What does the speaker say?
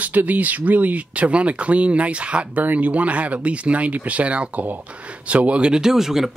Of these really, to run a clean, nice hot burn, you want to have at least 90% alcohol. So what we're going to do is we're going to